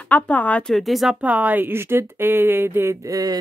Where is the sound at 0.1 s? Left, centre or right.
Left.